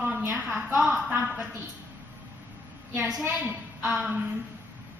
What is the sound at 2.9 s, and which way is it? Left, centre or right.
A woman's voice, centre.